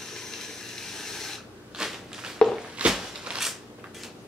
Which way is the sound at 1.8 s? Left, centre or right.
Centre.